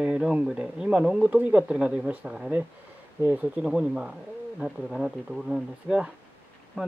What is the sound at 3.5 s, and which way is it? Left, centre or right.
Speech, centre.